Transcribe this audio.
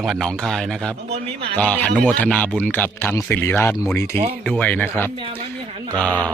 งหวัดหนองคายนะครับ ก็อนุโมทนาบุญกับทางศิริราชมูลนิธิด้วยนะครับ ก็